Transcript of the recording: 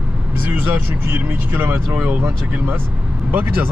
Bizi üzer çünkü 22 kilometre o yoldan çekilmez. Bakacağız.